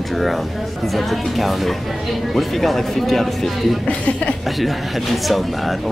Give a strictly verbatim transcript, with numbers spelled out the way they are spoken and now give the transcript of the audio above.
Jerome. He's up at the counter. What if he got like fifty out of fifty? I'd be so mad.